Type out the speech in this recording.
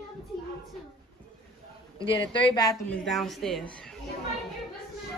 Yeah, the third bathroom is downstairs.